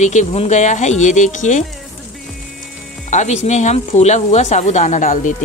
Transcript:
तरीके भून गया है, ये देखिए। अब इसमें हम फूला हुआ साबूदाना डाल देते।